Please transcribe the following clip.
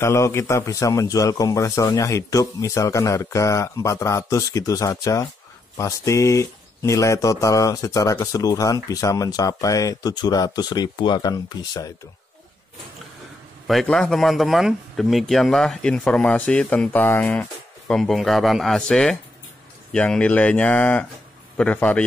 Kalau kita bisa menjual kompresornya hidup, misalkan harga 400 gitu saja, pasti nilai total secara keseluruhan bisa mencapai 700.000 akan bisa itu. Baiklah teman-teman, demikianlah informasi tentang pembongkaran AC yang nilainya bervariasi.